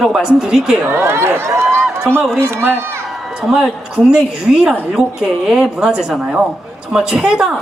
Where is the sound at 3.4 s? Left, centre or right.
Centre.